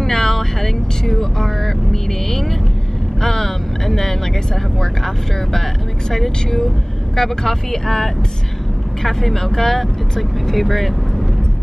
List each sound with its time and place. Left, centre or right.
0.0 s vehicle: centre
4.7 s speech: centre